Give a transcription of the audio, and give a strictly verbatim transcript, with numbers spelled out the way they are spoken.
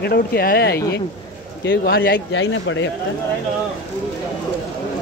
उठ के आया है ये कि बाहर जाए जाई ना पड़े अब तक।